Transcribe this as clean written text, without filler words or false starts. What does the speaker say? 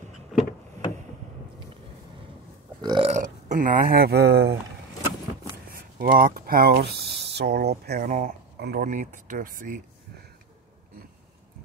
And I have a Rockpower solar panel underneath the seat.